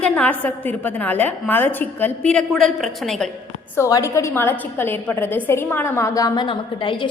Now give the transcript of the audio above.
நார்ச்சத்து இருப்பதனால மலச்சிக்கல், பிற குடல் பிரச்சனைகள், ஸோ அடிக்கடி மலச்சிக்கல் ஏற்படுறது, செரிமானம் ஆகாமல் நமக்கு.